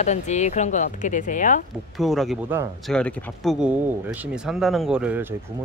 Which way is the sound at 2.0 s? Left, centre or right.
Centre.